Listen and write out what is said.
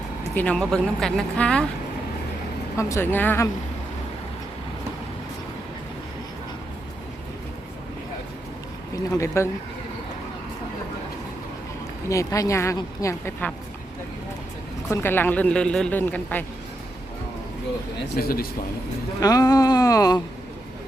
ให้พี่น้องมาเบิ่งน้ำกันนะคะ ความสวยงาม พี่น้องได้เบิ่ง พี่ใหญ่พายางยางไปผับ คนกำลังเลื่อนเลื่อนเลื่อนเลื่อนกันไป Is this one? อ๋อ